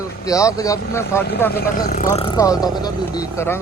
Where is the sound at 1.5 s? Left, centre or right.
Left.